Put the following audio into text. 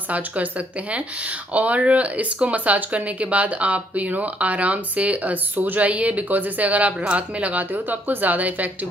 Massage कर सकते हैं। और इसको मसाज करने के बाद आप आराम से सो जाइए, because इसे अगर आप रात में लगाते हो तो आपको ज़्यादा इफेक्टिव।